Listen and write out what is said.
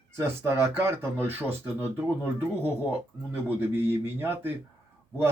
Це стара карта 06.02, ну, не будемо її міняти.